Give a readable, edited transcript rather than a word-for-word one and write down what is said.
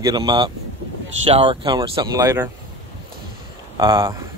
Get them up. Shower come or something later.